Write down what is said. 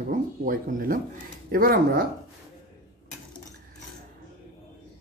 এবং ওয়াই কোণ নিলাম। এবার আমরা